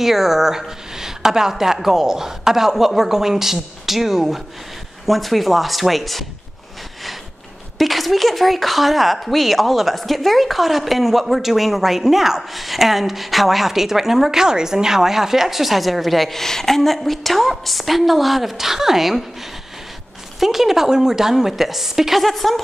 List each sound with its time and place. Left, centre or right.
0.0 s speech: centre
7.8 s speech: centre
20.3 s speech: centre
22.2 s speech: centre